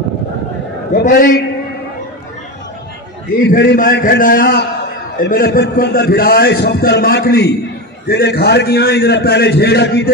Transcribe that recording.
تو بھائی، ایں پھیری میں گھن آیا، اے میرے بچپن دا بھرا ہے صفدر ماکلی، جیندے گھر ڳیا، ایندے پہلے جھیڑا کیتے۔